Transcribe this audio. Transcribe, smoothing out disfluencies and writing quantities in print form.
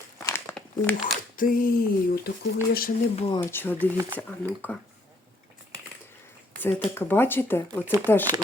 Ух ти, отакого я ще не бачила. Дивіться, а ну-ка. Це таке, бачите? Оце теж.